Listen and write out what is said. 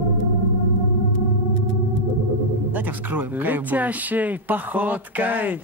Давайте вскроем. Летящей походкой.